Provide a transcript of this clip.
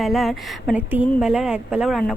বেলার মানে 3 বেলার এক বেলাও রান্না।